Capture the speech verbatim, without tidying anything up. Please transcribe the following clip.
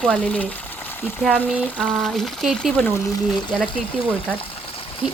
आलेले. इथे आम्ही ही केटी बनवलेली आहे, याला केटी बोलतात. ही.